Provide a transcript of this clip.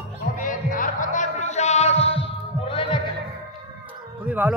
তবে তার কথা বিশ্বাস করলে না কেন? খুবই ভালো।